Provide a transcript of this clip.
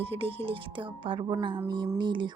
দেখে দেখে লিখতে পারবো না, আমি এমনিই লিখবো।